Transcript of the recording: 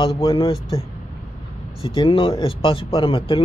Más bueno este. Si tienen espacio para meterle.